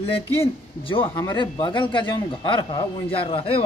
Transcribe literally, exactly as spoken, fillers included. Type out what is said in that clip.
लेकिन जो हमरे बगल का जौन घर है, वहीं रहे।